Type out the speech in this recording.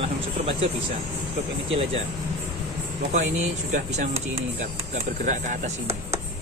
Langsung sekrup aja bisa, sekrup yang kecil aja. Pokok ini sudah bisa ngunci ini, nggak bergerak ke atas ini.